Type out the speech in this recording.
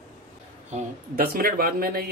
हाँ, 10 मिनट बाद मैंने।